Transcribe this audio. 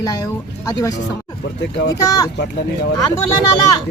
आहे आदिवासी समाज. प्रत्येक गावात इथं पोलीस पाटलांनी गावात आंदोलनाला.